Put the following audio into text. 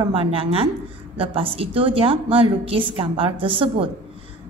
Pemandangan. Lepas itu dia melukis gambar tersebut.